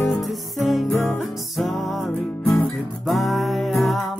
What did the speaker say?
To say you're sorry. Goodbye.